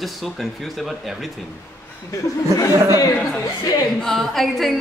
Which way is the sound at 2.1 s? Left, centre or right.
Left.